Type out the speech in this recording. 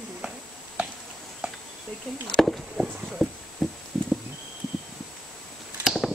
Do that. They can do that. That's true.